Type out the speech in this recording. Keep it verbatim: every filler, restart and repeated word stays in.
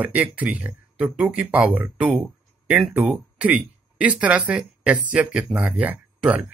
एक थ्री है, तो टू की power two into three. इस तरह से H C F कितना आ गया, ट्वेल्व।